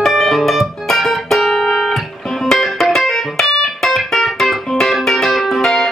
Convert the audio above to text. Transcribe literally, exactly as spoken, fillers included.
(no speech)